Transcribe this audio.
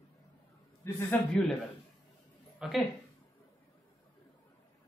This is a view level. Okay.